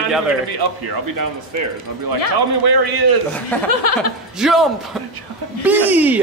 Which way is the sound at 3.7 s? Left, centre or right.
Left.